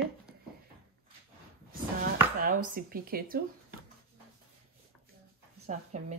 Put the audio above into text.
Sa osi pike tou. Sa fè m.